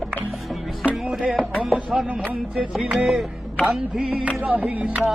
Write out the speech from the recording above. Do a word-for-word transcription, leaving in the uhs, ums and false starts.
তুমি সিঙ্গুরের অনশন মঞ্চে ছিলে গান্ধীর অহিংসা।